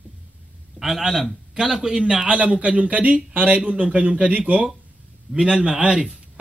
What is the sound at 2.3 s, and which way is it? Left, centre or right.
Speech, right.